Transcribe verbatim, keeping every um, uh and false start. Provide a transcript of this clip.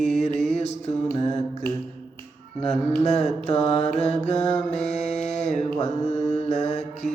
கிறிஸ்துனக்கு நல்ல தாரகமே வல்ல.